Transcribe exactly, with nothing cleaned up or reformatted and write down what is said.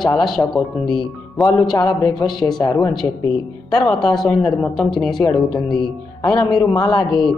చాలా షాక్ అవుతుంది, వాళ్ళు చాలా బ్రేక్ఫాస్ట్ చేశారు అని చెప్పి. తర్వాత సోయింగ్ అది మొత్తం తినేసి అడుగుతుంది, అయినా మీరు మాలాగే.